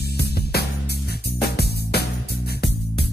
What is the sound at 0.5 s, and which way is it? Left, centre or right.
Music, left.